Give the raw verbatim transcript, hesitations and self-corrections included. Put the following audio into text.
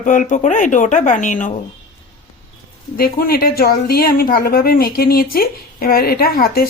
অল্প অল্প করে এই ডোটা বানিয়ে নেব। দেখুন, এটা জল দিয়ে আমি ভালোভাবে মেখে নিয়েছি। এবার এটা হাতের